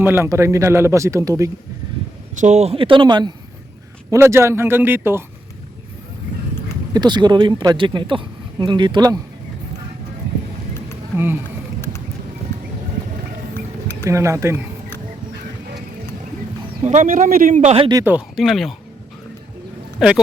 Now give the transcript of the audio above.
Man lang para hindi na lalabas itong tubig. So ito naman, mula dyan hanggang dito, ito siguro yung project na ito. Hanggang dito lang. Tingnan natin. Marami-rami din bahay dito. Tingnan nyo. Eco.